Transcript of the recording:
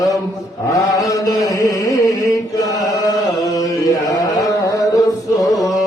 আলাইকা ইয়া রাসূল।